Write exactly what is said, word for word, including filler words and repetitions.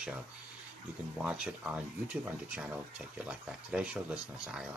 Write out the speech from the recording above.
Show. You can watch it on YouTube under channel Take Your Life Back Today Show. Listen as I.